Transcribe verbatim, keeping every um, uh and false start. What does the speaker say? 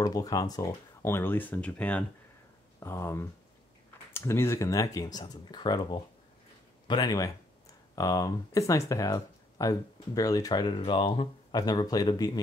Portable console, only released in Japan. Um, the music in that game sounds incredible. But anyway, um, it's nice to have. I've barely tried it at all. I've never played a Beat Me.